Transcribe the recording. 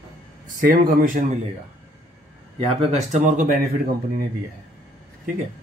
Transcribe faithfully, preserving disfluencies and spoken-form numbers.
Same commission मिलेगा। यहाँ पे कस्टमर को बेनिफिट कंपनी ने दिया है, ठीक है।